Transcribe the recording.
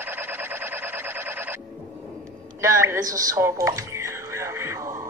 No, this was horrible.